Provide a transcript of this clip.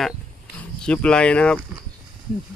คลิปไรนะครับ